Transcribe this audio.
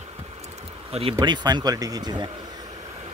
और ये बड़ी फ़ाइन क्वालिटी की चीज़ें हैं।